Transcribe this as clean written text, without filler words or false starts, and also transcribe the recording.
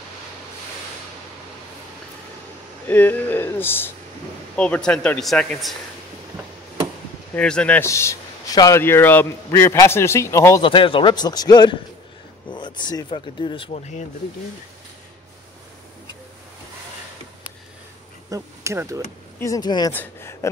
Is over 10:30 seconds. Here's a nice shot of your rear passenger seat. No holes, no tears, no rips. Looks good. Let's see if I could do this one-handed again. Nope, cannot do it. Using two hands.